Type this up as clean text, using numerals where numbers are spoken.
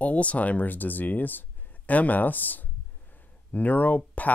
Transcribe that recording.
Alzheimer's disease, MS, neuropathic.